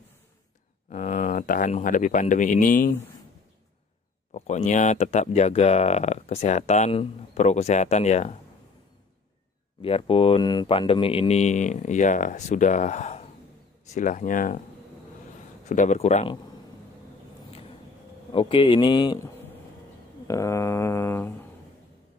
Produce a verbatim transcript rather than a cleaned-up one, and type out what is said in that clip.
eh, tahan menghadapi pandemi ini. Pokoknya tetap jaga kesehatan, pro kesehatan ya. Biarpun pandemi ini ya sudah istilahnya sudah berkurang. Oke, ini eh,